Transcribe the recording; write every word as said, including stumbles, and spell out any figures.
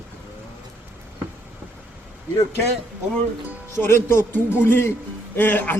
이렇게 오늘 소렌토 두 분이 예, 안.